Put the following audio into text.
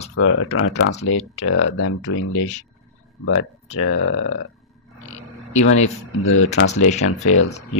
translate them to English, but even if the translation fails,